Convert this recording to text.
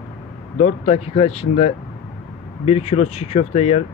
4 dakika içinde 1 kilo çiğ köfte yer.